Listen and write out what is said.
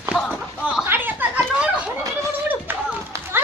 ಗಾಡಿ ಎತ್ತ, ನೋಡು, ಓಡು, ಓಡು, ಓಡು.